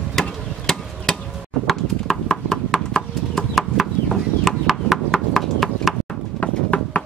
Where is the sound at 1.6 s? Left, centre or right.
Centre.